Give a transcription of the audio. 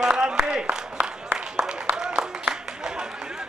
Avanti!